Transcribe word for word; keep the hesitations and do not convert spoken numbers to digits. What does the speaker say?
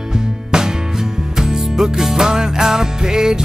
This book is running out of pages.